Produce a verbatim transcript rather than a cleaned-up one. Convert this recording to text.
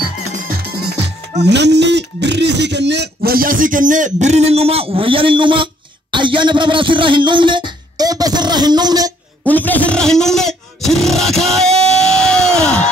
Namni birrii sii kennee, wayyaa sii kennee, birriin hin dhuma, wayyaan hin dhuma, ayyaana bara baraa sirraa hin dhumne, eebba sirraa hin dhumne, ulfina sirraa hin dhumne, sirra kaa'eera.